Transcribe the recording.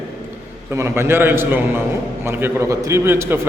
So మనం బంజారా హిల్స్లో ఉన్నాము. మనకి ఇక్కడ ఒక 3 BHK.